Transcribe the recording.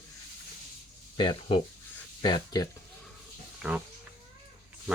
86 87 เอา